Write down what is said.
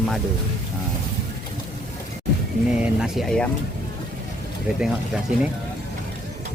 Madu. Ini nasi ayam. Kita tengok kat sini.